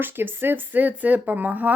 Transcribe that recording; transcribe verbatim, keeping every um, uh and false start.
Все-все це допомагає.